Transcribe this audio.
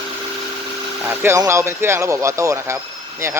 เครื่องของเราเป็นเครื่องระบบออโต้นะครับเนี่ยครับ